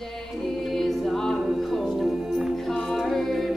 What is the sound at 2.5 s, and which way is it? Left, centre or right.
Music, centre.